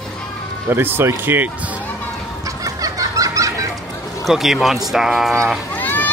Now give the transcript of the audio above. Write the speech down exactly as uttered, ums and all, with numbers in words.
That is so cute. Cookie Monster.